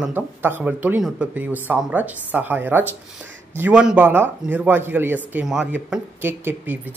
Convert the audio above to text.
ஆனந்தம், தகவல் தொழில்நுட்ப பிரிவு சாம்ராஜ், சகாயராஜ், யுவன் பாலா, நிர்வாகிகள் SK Mariappan, KKP.